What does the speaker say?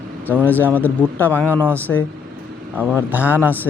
যেমন এই যে আমাদের ভুট্টা ভাঙানো আছে, আবার ধান আছে।